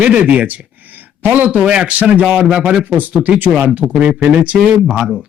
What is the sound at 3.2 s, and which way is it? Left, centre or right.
Speech, right.